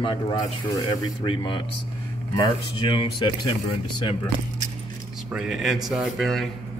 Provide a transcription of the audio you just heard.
My garage door every 3 months. March, June, September, and December. Spray your inside bearing.